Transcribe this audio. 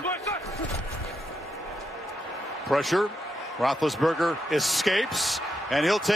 Pressure. Roethlisberger escapes, and he'll take.